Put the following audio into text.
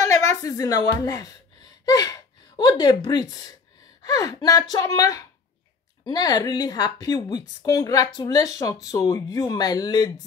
Never cease in our life. Who dey breathe? Ah, na Chioma. Na I really happy with. Congratulations to you, my lady.